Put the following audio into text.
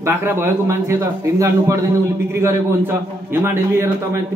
बाख्रा भएको मान्छे त ऋण गर्नु पर्दैन, उसले बिक्री गरेको हुन्छ। यहाँबाट लिएर तपाईँ।